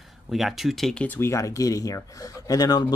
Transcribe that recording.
We got 2 tickets. We got to get it here. And then on the